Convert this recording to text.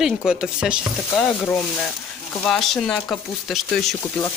Маленькую, а то вся сейчас такая огромная. Квашеная капуста. Что еще купила?